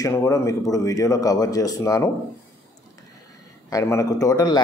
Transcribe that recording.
కూడా మీకు ఇప్పుడు వీడియోలో కవర్ చేస్తున్నాను. అండ్ మనకు టోటల్